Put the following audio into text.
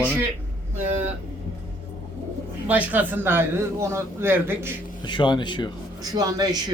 Eşi başkasındaydı. Onu verdik. Şu an eşi yok. Şu anda eşi.